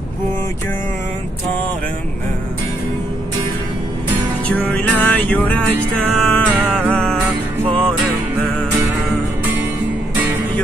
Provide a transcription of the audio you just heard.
Bugun torimni kuyla yurakda borimni.